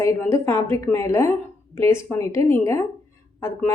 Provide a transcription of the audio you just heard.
Side வந்து fabric மேலே place பண்ணிவிட்டு நீங்கள் அதுக்கு மேலே.